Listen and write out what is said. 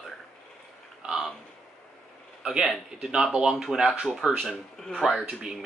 Again, it did not belong to an actual person prior to being